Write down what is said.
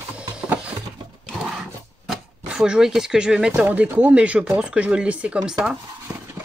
Faut jouer qu'est-ce que je vais mettre en déco, mais je pense que je vais le laisser comme ça.